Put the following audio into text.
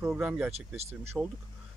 Program gerçekleştirmiş olduk.